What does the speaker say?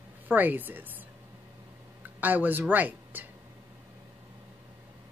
Phrases. I was right.